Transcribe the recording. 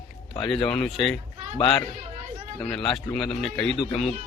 તો આજે જવાનું છે બહાર. તમને લાસ્ટ લુંગા તમને કહ્યું હતું કે અમુક.